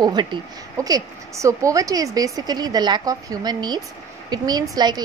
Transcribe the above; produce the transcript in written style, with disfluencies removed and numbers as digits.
Poverty. Okay, so poverty is basically the lack of human needs. It means like